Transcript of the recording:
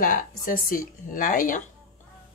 Là, ça c'est l'ail.